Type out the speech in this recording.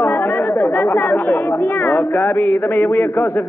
Ho capito, ma voi cose.